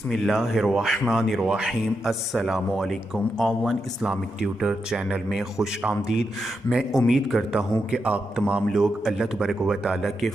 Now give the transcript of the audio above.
बिस्मिल्लाहिर्रहमानिर्रहीम। अस्सलामुअलैकुम। Online Islamic tutor channel में खुश आमदीद। मैं उम्मीद करता हूँ कि आप तमाम लोग अल्लाह तबारक व तआला के।